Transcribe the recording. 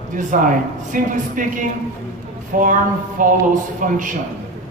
Design. Simply speaking, form follows function.